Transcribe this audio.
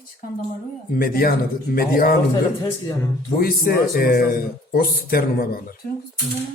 Çıkan damar o ya. Medianumdur. Ters gidiyor ama. Bu ise os sternum'a bağlar. Truncus.